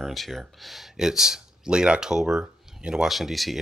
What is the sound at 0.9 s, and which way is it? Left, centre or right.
Speech, centre.